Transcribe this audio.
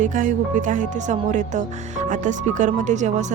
काही गुपित आहे ते समोर येतं. आता स्पीकरमध्ये जेव्हा.